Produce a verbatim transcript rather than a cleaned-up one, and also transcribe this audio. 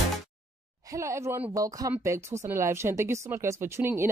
Hello everyone, welcome back to Sunny Live Channel. Thank you so much, guys, for tuning in.